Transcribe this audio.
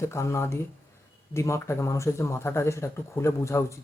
কান না দিয়ে দিমাগটাকে, মানুষের যে মাথাটা আছে সেটা একটু খুলে বোঝা উচিত।